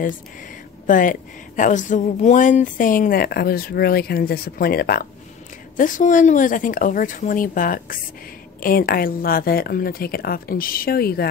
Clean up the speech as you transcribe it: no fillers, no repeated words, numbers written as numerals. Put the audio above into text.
But that was the one thing that I was really kind of disappointed about. This one was, I think, over 20 bucks, and I love it. I'm going to take it off and show you guys.